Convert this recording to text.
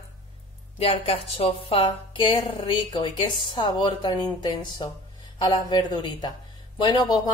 de alcachofa, qué rico y qué sabor tan intenso a las verduritas. Bueno, pues.